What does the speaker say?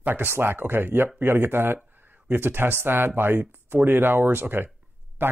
Back to Slack. Okay, yep, we got to get that. We have to test that by 48 hours. Okay, back.